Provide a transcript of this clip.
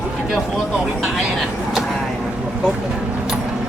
เจอโฟโตนี่ตายเลยนะ ใช่ครับตุ๊บเลยนะ